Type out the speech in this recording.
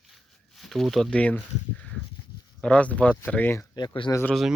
Тут один. Раз, два, три. Якось не зрозуміло.